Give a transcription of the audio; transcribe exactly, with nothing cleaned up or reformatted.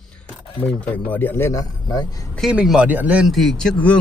Mình phải mở điện lên đã. Đấy. Khi mình mở điện lên thì chiếc gương.